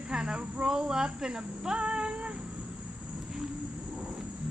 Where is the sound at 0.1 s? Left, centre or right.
Centre.